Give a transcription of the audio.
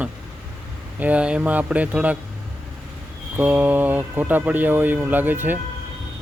એમાં આપણે થોડાક ખોટા પડ્યા હોય એવું લાગે છે.